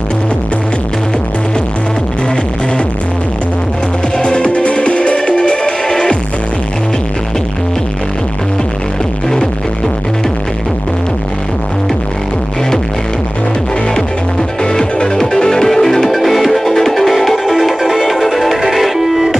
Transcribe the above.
(no speech)